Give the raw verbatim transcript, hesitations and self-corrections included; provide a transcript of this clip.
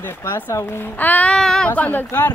Pasa un... Ah, cuando el carro.